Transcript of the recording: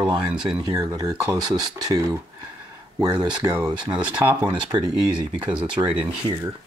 Lines in here that are closest to where this goes. Now this top one is pretty easy because it's right in here.